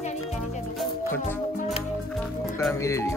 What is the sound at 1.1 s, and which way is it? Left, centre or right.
Music, centre.